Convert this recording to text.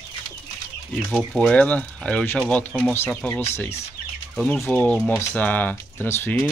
E vou pôr ela, aí eu já volto para mostrar para vocês. Eu não vou mostrar transferindo.